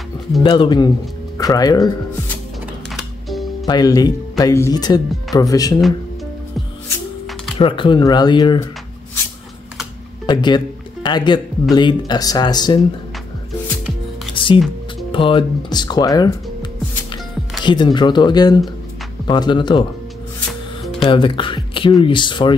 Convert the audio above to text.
Bellowing Crier, Piloted Provisioner, Raccoon Rallier, Agate Blade Assassin, Seed Pod Squire, Hidden Grotto again, pangatlo na to. We have the Curious.